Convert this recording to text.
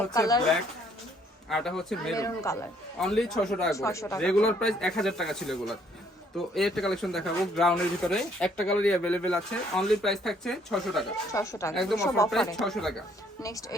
হচ্ছে ব্ল্যাক, আর এটা হচ্ছে maroon. Maroon colour. Only 600 টাকা করে। 600 টাকা। রেগুলার প্রাইস 1000 টাকা ছিল এগুলোর। তো এই একটা কালেকশন দেখাবো গ্রাউন্ডের ভিতরে, একটা কালারই অ্যাভেলেবেল আছে, অনলি প্রাইস থাকছে 600 টাকা। 600 টাকা। সব একদম অফার প্রাইস অফারে। 600 টাকা। নেক্সট।